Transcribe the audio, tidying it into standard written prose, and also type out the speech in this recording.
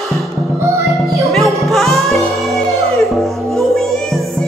Meu pai! Luiz!